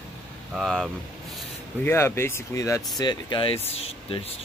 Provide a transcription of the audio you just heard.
But yeah, basically that's it, guys. There's